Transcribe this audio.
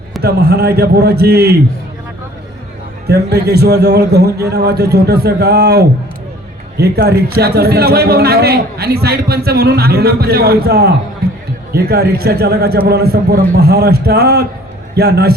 महान आहे त्या पोराची. त्र्यंबकेश्वर जवळ गहुंजे नावाचं छोटस गाव, एका रिक्षा या कुस्तीला चालकाच्या वैभव नागरे आणि साईड पंच म्हणून अरुण मेलुंजे चव्हाण. गावचा एका रिक्षा चालकाच्या मुलाला संपूर्ण महाराष्ट्रात या नाशिक.